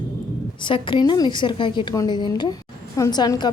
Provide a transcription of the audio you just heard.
ಸಕ್ಕರೆನ ಮಿಕ್ಸರ್ಗೆ ಹಾಕಿ ಇಟ್ಕೊಂಡಿದ್ದೀನಿ ರೀ. ಒಂದು ಸಣ್ಣ ಕಪ್.